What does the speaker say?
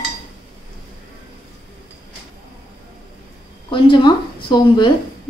கொஞ்சமாக சோம்பு.